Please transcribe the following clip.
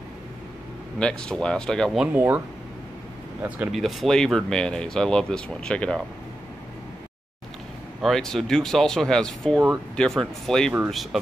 Next to last, I got one more. That's going to be the flavored mayonnaise. I love this one. Check it out. All right, so Duke's also has 4 different flavors of